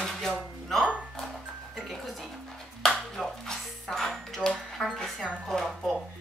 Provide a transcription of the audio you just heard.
Via uno, perché così lo assaggio, anche se è ancora un po'